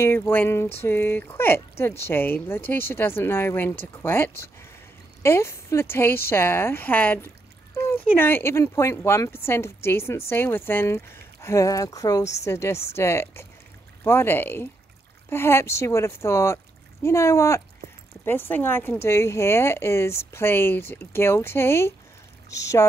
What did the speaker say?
When to quit, did she? Letecia doesn't know when to quit. If Letecia had, you know, even 0.1% of decency within her cruel, sadistic body, perhaps she would have thought, you know what, the best thing I can do here is plead guilty, show